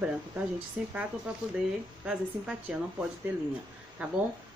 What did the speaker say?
Branco, tá, gente? Sem pato pra poder fazer simpatia, não pode ter linha, tá bom?